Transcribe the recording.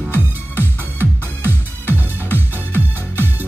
(no speech)